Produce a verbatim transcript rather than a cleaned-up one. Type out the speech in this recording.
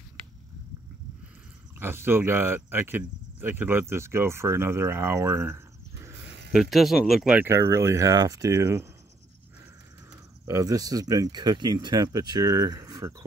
I still got, I could, I could let this go for another hour. But it doesn't look like I really have to. Uh, this has been cooking temperature for